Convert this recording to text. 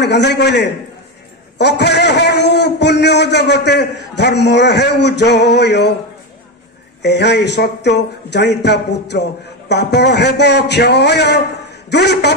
ଗାନ୍ଧାରୀ କହିଲେ, ଅକ୍ଷୟ ହଉ ପୁଣ୍ୟ ଜଗତେ, ଧର୍ମର ହେଉ ଜୟ, ଏହା ହିଁ ସତ୍ୟ ଜାଣିଥା ପୁତ୍ର, ପାପର ହେବ କ୍ଷୟ। ଯୋଉଠି।